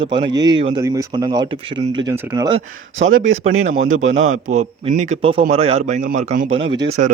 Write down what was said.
பார்த்தீங்கன்னா ஏஐ வந்து அதிகமாக யூஸ் பண்ணுறாங்க, ஆர்டிஃபிஷியல் இன்டெலிஜென்ஸ் இருக்கனால. ஸோ அதை பேஸ் பண்ணி நம்ம வந்து பார்த்தீங்கன்னா இப்போ இன்றைக்கி பெர்ஃபார்மராக யார் பயங்கரமாக இருக்காங்க பார்த்தீங்கன்னா விஜய் சார்.